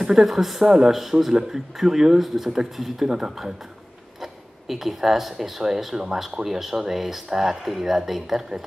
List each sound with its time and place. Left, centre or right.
0.0 s speech: centre
0.7 s speech: centre
4.2 s a sound: centre
5.7 s speech: centre